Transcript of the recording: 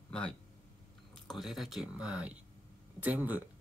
まあこれだけ、まあ全部。